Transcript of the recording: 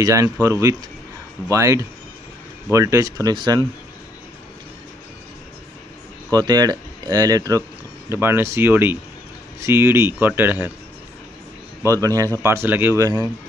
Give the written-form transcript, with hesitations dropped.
Design for with wide voltage function coated electro department CED coated है। बहुत बढ़िया ऐसा पार्ट्स लगे हुए हैं।